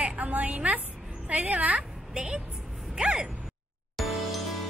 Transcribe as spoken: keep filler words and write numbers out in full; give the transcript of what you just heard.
思います。それでは Let's go!